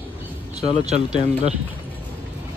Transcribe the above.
चलो चलते हैं अंदर।